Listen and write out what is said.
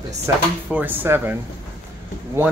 The 747.